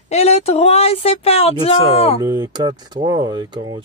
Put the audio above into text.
Et le 3, il s'est perdu. Regarde ça, le 4, 3 et 48.